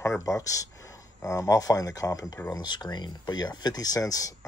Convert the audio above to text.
100 bucks. I'll find the comp and put it on the screen. But yeah, 50 cents.